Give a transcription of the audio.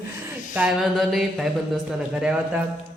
કાંઈ વાંધો નહીં, ભાઈબંધ દોસ્તાના ઘરે આવ્યા હતા.